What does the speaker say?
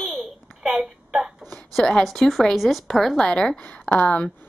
Says B. So it has two phrases per letter.